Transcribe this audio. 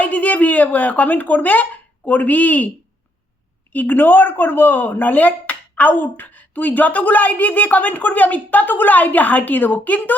ID দিয়ে comment করবি, ignore করব, নাহলে আউট। তুই যতগুলো আইডি দিয়ে কমেন্ট করবি আমি ততগুলো আইডি হাঁটিয়ে দেবো, কিন্তু।